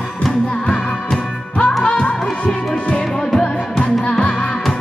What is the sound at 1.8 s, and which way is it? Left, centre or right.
Music, left.